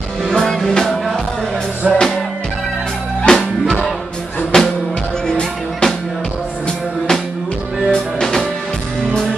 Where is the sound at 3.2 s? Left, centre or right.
Centre.